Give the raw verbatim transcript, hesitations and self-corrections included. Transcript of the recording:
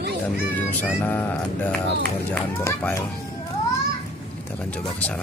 Dan di ujung sana ada pengerjaan bor pile. Kita akan coba ke sana.